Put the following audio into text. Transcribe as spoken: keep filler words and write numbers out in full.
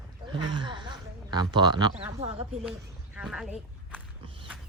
ถามพ่อเนาะ ถามพ่อกับพี่เล็กถามอาเล็ก